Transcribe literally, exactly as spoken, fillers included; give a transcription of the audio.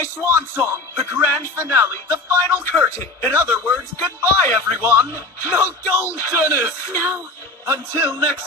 Swan song, the grand finale, the final curtain. In other words, goodbye, everyone. No, don't, Dennis! No. Until next.